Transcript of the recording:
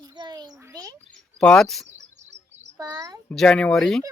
5 जानेवारी.